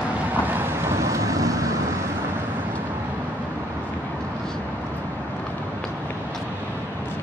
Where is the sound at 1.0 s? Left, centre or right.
Right.